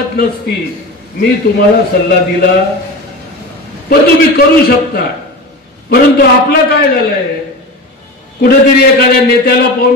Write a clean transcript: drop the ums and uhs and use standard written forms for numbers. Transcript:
नसती. मी तुम्हाला सल्ला दिला, पण तुम्ही करू शकता. परंतु आपलं काय झालंय, कुठेतरी एखाद्या नेत्याला पाहून.